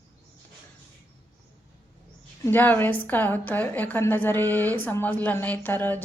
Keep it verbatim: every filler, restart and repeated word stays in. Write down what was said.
ज्यावेळेस काय होतं, एखादा जरी समजलं नाही तर.